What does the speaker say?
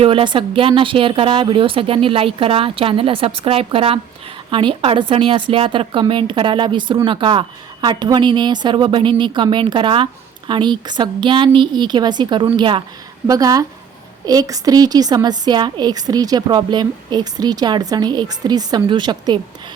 व्हिडिओला सगळ्यांना शेअर करा, व्हिडिओ सगळ्यांनी लाईक करा, चॅनलला सबस्क्राईब करा आणि अडचणी असल्या तर कमेंट करायला विसरू नका. आठवणीने सर्व बहिणींनी कमेंट करा आणि सगळ्यांनी eKYC करून घ्या. बघा, एक स्त्रीची समस्या, एक स्त्रीचे प्रॉब्लेम, एक स्त्रीच्या अडचणी एक स्त्रीच समजू शकते.